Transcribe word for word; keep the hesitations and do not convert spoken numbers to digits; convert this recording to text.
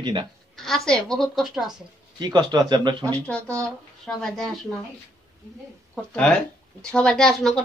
কিনা? আছে, বহুত কষ্ট আছে। কি কষ্ট আছে আপনার শুনি? কষ্ট তো সবাই দেখাশোনা করতে হ্যাঁ? সবাই দেখাশোনা করতে।